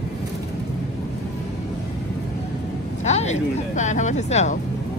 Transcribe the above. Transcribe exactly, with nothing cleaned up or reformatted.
Hi, How you doing today? Fine. How about yourself?